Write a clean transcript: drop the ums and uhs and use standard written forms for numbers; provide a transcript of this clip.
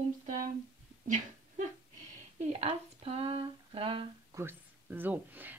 Da. Asparagus. So.